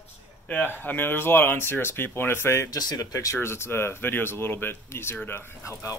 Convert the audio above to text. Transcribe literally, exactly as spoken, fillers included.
Yeah, I mean, there's a lot of unserious people, and if they just see the pictures, it's uh, video's a little bit easier to help out.